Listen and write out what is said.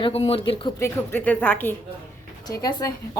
এরকম মুরগির খুপড়ি খুপড়িতে ঝাঁকি, ঠিক আছে।